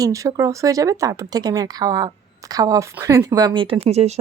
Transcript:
300 cross হয়ে যাবে, তারপর থেকে আমি আর খাওয়া খাওয়া অফ করে দেবো। আমি এটা নিজের।